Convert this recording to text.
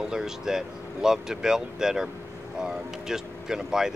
Builders that love to build, that are just going to buy.